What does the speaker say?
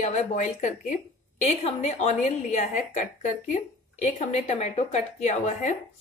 हुआ है बॉईल करके। एक हमने ऑनियन लिया है कट करके, एक हमने टमाटो कट किया हुआ है।